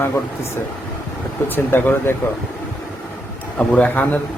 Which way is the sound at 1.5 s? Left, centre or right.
Left.